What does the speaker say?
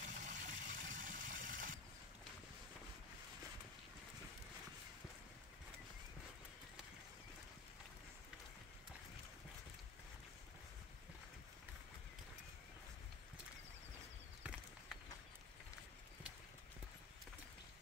(no speech)